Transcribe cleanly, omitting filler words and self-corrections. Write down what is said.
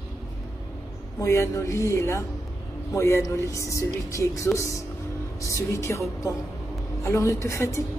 Moyanoli est là. Moyanoli, c'est celui qui exauce, c'est celui qui répond. Alors ne te fatigue.